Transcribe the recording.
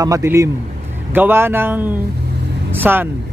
Madilim. Gawa ng sun.